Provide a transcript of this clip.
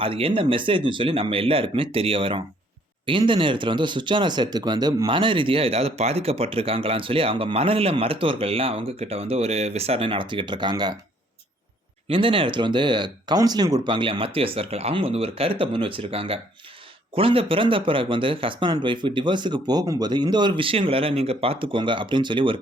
அது என்ன மெசேஜ்னு சொல்லி நம்ம எல்லாருக்குமே தெரிய வரும். இந்த நேரத்தில் வந்து சுச்சானா சேத்துக்கு வந்து மன ரீதியாக ஏதாவது பாதிக்கப்பட்டிருக்காங்களான்னு சொல்லி அவங்க மனநல மருத்துவர்கள்லாம் அவங்க கிட்ட வந்து ஒரு விசாரணை நடத்திக்கிட்டு இருக்காங்க. இந்த நேரத்தில் வந்து கவுன்சிலிங் கொடுப்பாங்களே மத்தியஸ்தர்கள், அவங்க வந்து ஒரு கருத்தை முன் வச்சிருக்காங்க. குழந்தை பிறந்த பிறகு வந்து husband and wife டிவோர்ஸுக்கு போகும்போது இந்த ஒரு விஷயங்களெல்லாம் நீங்கள் பார்த்துக்கோங்க அப்படின்னு சொல்லி ஒரு